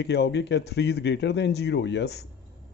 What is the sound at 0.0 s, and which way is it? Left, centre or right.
A man's voice, left.